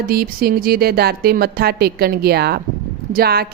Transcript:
دیپ سنگھ جی دے در تے متھا ٹیکن گیا۔ جا۔